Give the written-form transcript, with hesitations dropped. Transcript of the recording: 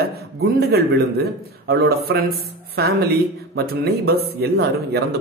குண்டுகள் விழுந்து அவளோட ஃப்ரெண்ட்ஸ், ஃபேமிலி மற்றும் நெய்பர்ஸ் எல்லாரும் இறந்து.